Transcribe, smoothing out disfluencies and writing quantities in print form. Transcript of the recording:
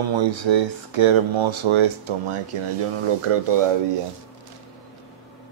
Moisés, qué hermoso esto, máquina. Yo no lo creo todavía.